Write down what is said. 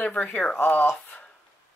Sliver here off.